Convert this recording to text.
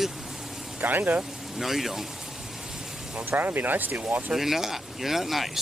Kinda. No, you don't. I'm trying to be nice to you, Walter. You're not. You're not nice.